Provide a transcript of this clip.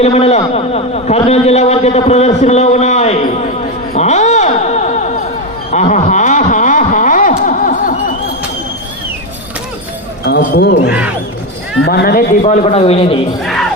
మండలం కర్నూలు జిల్లా వారి జత ప్రదర్శనలో ఉన్నాయి. ఆహాహాహా. అబ్బో, మొన్ననే దీపావళి పండుగ పోయినది.